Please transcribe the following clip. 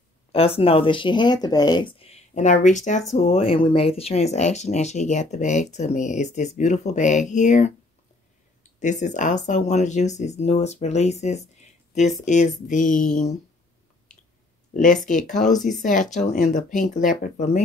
us know that she had the bags. And I reached out to her and we made the transaction and she got the bag to me. It's this beautiful bag here. This is also one of Joocy's newest releases. This is the Let's Get Cozy satchel in the pink leopard.